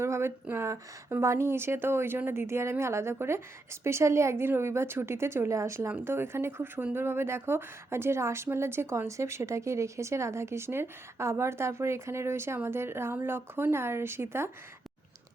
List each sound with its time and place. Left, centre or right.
0.0 s a woman's voice: right